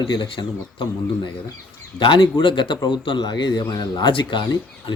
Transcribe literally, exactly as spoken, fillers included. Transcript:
ఎలక్షన్లు మొత్తం ముందున్నాయి కదా, దానికి కూడా గత ప్రభుత్వం లాగే ఇది ఏమైనా లాజిక్ అని.